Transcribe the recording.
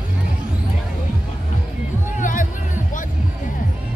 I literally watched.